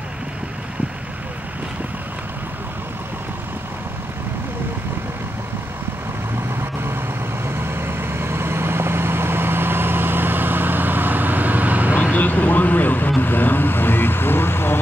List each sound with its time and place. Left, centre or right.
7.4 s vehicle: right
12.0 s vehicle: left